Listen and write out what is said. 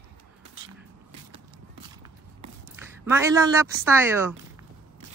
Mailang laps tayo?